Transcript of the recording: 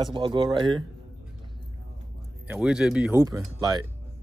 Basketball goal right here. And we just be hooping. Like,